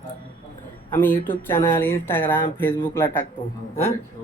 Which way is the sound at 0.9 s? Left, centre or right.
Centre.